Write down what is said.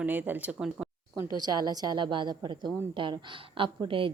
తలుచుకుంటూ చాలా చాలా బాధపడుతూ ఉంటాడు. అప్పుడే.